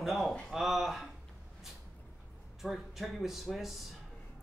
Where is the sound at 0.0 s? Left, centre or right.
Centre.